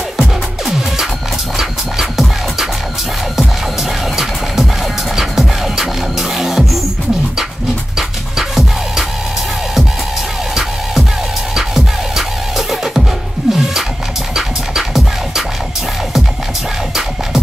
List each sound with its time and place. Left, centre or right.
0.2 s music: centre
5.1 s music: centre
8.4 s music: centre
11.5 s music: centre
14.3 s scratching: centre